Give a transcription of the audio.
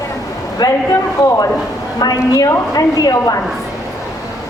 Welcome all, my near and dear ones.